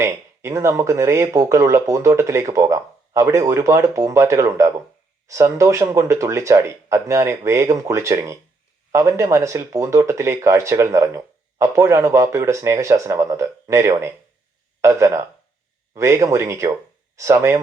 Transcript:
ഇന്ന് നമുക്ക് നിറയെ പൂക്കളുള്ള പൂന്തോട്ടത്തിലേക്ക് പോകാം. അവിടെ ഒരുപാട് പൂമ്പാറ്റകൾ ഉണ്ടാകും. സന്തോഷം കൊണ്ട് തുള്ളിച്ചാടി അദ്നാനെ വേഗം കുളിച്ചൊരുങ്ങി. അവന്റെ മനസ്സിൽ പൂന്തോട്ടത്തിലെ കാഴ്ചകൾ നിറഞ്ഞു. അപ്പോഴാണ് വാപ്പയുടെ സ്നേഹശാസന വന്നത്. നെരോനെ, അദന, വേഗം ഒരുങ്ങിക്കോ, സമയം.